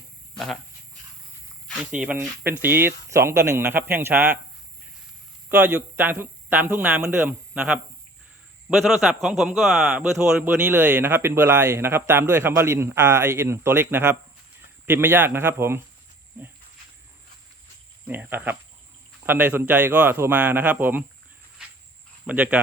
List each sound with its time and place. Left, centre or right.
2.0 s a man's voice: centre
5.5 s a man's voice: centre
18.1 s a man's voice: centre
22.3 s speech: centre